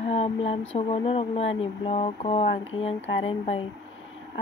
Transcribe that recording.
Kaham lamsogo norokno ani vlog o, ang khe yang current bai.